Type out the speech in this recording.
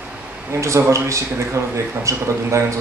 Nie wiem, czy zauważyliście kiedykolwiek, na przykład oglądając